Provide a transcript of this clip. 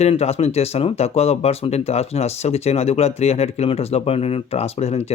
నేను ట్రాన్స్పోర్టేషన్ చేస్తాను. తక్కువగా బర్డ్స్ ఉంటే ట్రాన్స్పోర్టేషన్ అస్సలు చేయను. అది కూడా 300 కిలోమీటర్స్ లోపల నేను ట్రాన్స్పోర్టేషన్.